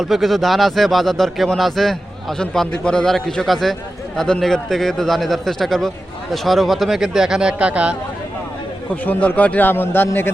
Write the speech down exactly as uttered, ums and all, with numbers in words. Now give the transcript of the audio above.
অল্প কিছু ধান আছে, বাজার দর কেমন আছে আসুন প্রান্তিক পর্যায়ে যারা কৃষক আছে তাদের নিকট থেকে কিন্তু জানিয়ে দেওয়ার চেষ্টা করবো। তো সর্বপ্রথমে কিন্তু এখানে এক কাকা খুব সুন্দর কয়েকটি আমন ধান নিয়ে।